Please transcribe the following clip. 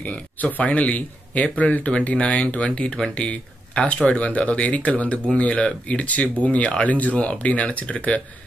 So finally April 29, 2020 asteroid வந்து, அதாவது எரிக்கல் வந்து பூமியில இடிச்சு பூமியை அழிஞ்சிரும் அப்படின்னு நினைச்சிட்டு இருக்க.